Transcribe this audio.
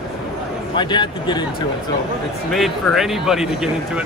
My dad could get into it, so it's made for anybody to get into it.